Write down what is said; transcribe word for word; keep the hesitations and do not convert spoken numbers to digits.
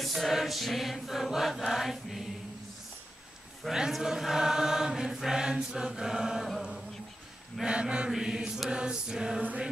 Searching for what life means. Friends will come and friends will go. Memories will still remain.